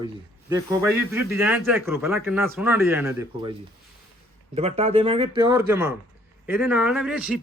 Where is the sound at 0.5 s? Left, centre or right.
Centre.